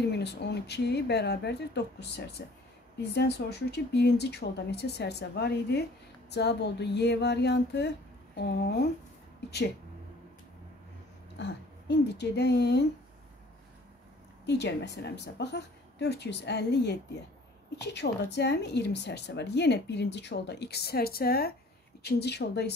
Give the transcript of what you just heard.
Minus 12 bərabərdir 9 sərçə. Bizdən soruşur ki, birinci kolda neçə sərçə var idi? Cavab oldu Y variantı 12. Aha, indi gedəyin digər məsələmizə baxaq. 457-yə. İki kolda cəmi 20 sərçə var. Yenə birinci kolda x sərçə, ikinci kolda isə